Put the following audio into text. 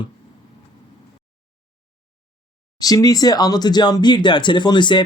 Şimdi ise anlatacağım bir diğer telefon ise